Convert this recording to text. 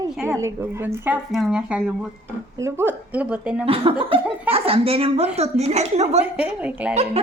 Hilig og buntot. Sarap naman niya sa lubot. Lubot. Lubot din ang buntot. Asan din ang buntot din ang lubot. May klaro na.